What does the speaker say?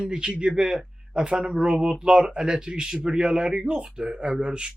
Şimdiki gibi efendim robotlar, elektrik süpürgeleri yoktu evleri.